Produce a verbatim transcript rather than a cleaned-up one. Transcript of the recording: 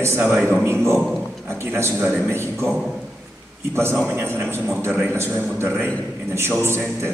Sábado y domingo aquí en la Ciudad de México, y pasado mañana estaremos en Monterrey, en la Ciudad de Monterrey, en el Show Center.